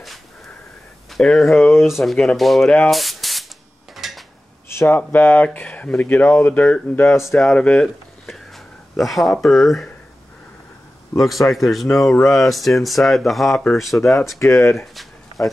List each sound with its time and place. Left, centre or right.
1.1 s speech: centre
3.9 s a sound: centre
4.6 s a sound: left
5.3 s speech: left
7.0 s speech: left
7.3 s speech: centre
8.9 s speech: centre
11.1 s speech: centre
15.0 s a sound: centre